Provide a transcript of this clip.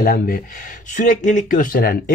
Gelen ve süreklilik gösteren.